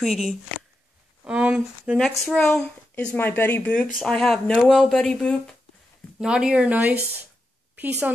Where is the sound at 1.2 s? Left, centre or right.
Right.